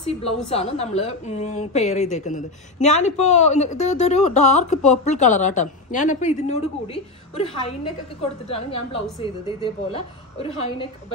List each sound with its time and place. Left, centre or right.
0.5 s a woman's voice: centre